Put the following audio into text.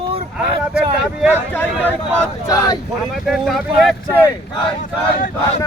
আমাদের দাবি একটি, আমাদের দাবি একটি।